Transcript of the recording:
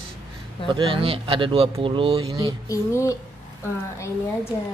Padahal ini ada 20 ini. Ini aja.